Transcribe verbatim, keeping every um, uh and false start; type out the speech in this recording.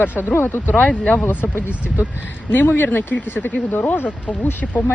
Перша, друга, тут рай для велосипедистів. Тут неймовірна кількість таких дорожок, повужчі, поменші.